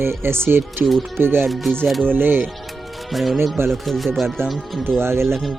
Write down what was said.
AC 80 woodpecker desert হলে মানে অনেক ভালো খেলতে পারতাম, কিন্তু আগের লাখান।